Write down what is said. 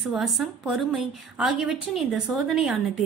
விசுவாசம், பொறுமை ஆகியவற்றின் இந்த சோதனையானது.